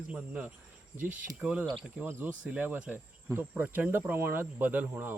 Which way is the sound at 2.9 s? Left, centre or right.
Right.